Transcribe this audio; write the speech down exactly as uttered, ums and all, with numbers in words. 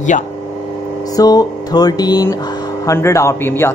Yeah, so thirteen hundred R P M. Yeah.